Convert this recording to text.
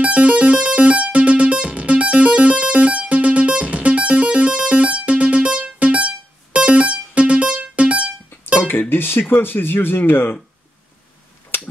Okay, this sequence is using